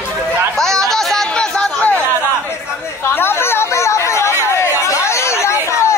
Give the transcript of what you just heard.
भाई आजा साथ में, साथ में। यहाँ पे, यहाँ पे, यहाँ पे, यहाँ पे भाई, यहाँ पे।